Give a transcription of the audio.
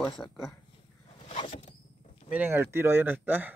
Voy a sacar. Miren el tiro ahí donde está.